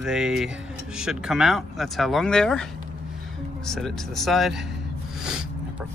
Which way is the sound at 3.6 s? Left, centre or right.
Centre.